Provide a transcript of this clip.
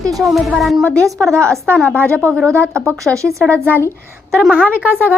उमेदवारांमध्ये स्पर्धा असताना भाजप विरोधात अपक्ष अशी लढत झाली, तर महाविकास आघाडी.